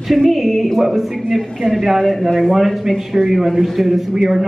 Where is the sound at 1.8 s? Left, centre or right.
Centre.